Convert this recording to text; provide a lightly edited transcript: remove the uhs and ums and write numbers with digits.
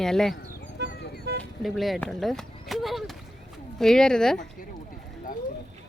അല്ലേ? അടിപൊളിയായിട്ടുണ്ട്. വീഴരുത്.